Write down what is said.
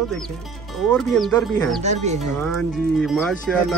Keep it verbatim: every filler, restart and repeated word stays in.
देखें और भी अंदर भी हैं। अंदर भी है। हाँ जी माशाअल्लाह।